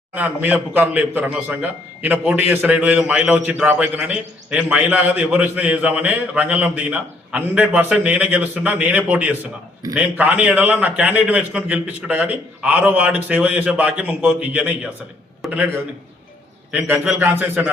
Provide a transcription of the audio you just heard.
నా మీద పుకార్లు లేపుతారు అనవసరంగా. ఈయన పోటీ చేస్తలేడు, ఏదో మహిళ వచ్చి డ్రాప్ అవుతున్నాని. నేను మహిళ కాదు, ఎవరు వచ్చినా చేద్దామని రంగంలో దిగిన. 100% నేనే గెలుస్తున్నా, నేనే పోటీ చేస్తున్నా. నేను కాని ఎడల నా క్యాండిడేట్ మెచ్చుకొని గెలిపించుకుంటా. కానీ 6వ వార్డుకి సేవ చేసే భాగ్యం ఇంకొకరికి ఇయ్యనే ఇయ్య. అసలు పుట్టలేడు కదా. నేను గజ్వేల్ కాన్స్టిట్యున్సీ.